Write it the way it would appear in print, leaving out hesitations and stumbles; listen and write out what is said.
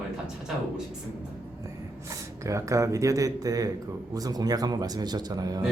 다 찾아오고 싶습니다. 네. 그 아까 미디어데이 때 그 우승 공약 한번 말씀해 주셨잖아요. 네.